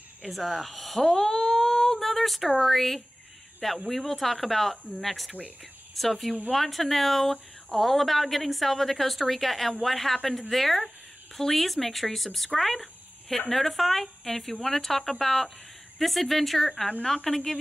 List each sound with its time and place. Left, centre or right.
0.2 s a woman's voice: centre
1.2 s a sound: centre
3.9 s a woman's voice: centre